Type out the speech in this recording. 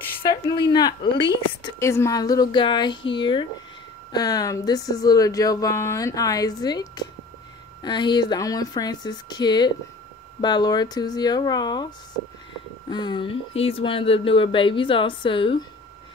Certainly not least is my little guy here. This is little Jovan Isaac. He is the Owen Francis kit by Laura Tuzio Ross. He's one of the newer babies also.